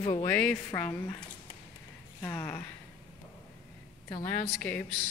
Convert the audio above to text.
Away from the landscapes.